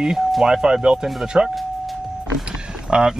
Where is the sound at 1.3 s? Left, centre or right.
Right.